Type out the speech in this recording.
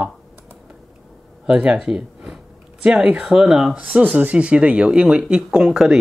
喝下去，这样一喝呢，40 cc 的油，因为1公克的。